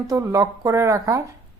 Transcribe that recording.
তো লক করে রাখার।